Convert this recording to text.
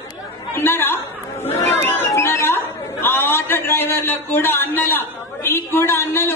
ఉన్నారా? ఉన్నారా? ఆ ఆటో డ్రైవర్లకు కూడా అన్నల, మీకు కూడా అన్నలు.